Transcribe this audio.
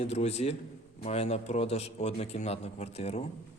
Друзі, маю на продаж однокімнатну квартиру.